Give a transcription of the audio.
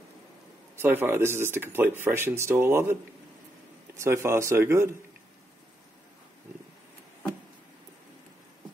So far, this is just a complete fresh install of it. So far, so good.